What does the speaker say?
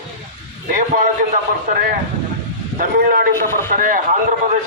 ನೇಪಾಳದಿಂದ ಬರ್ತಾರೆ, ತಮಿಳುನಾಡಿಂದ ಬರ್ತಾರೆ, ಆಂಧ್ರ ಪ್ರದೇಶ.